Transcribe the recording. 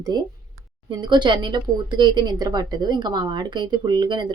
అంతే. ఎందుకో జర్నీలో పూర్తిగా అయితే నిద్ర పట్టదు. ఇంకా మా వాడికైతే ఫుల్గా నిద్ర.